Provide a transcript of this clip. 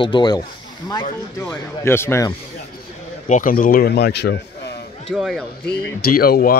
Doyle. Michael Doyle. Yes, ma'am. Welcome to the Lou and Mike Show. Doyle. D. Doyle.